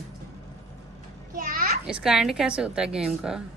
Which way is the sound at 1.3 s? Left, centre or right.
Right.